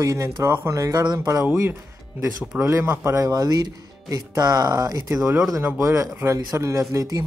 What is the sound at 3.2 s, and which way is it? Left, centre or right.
Speech, right.